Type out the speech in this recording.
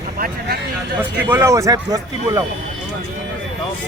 જોશથી બોલાવો સાહેબ, જોશથી બોલાવો.